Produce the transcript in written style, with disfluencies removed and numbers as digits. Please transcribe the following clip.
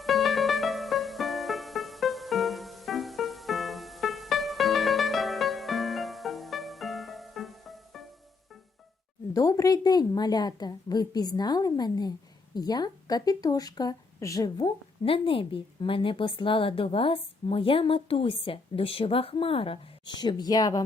Добрий день, малята! Ви впізнали мене? Я Капітошка, живу на небі. Мене послала до вас моя матуся, дощова хмара, щоб я вам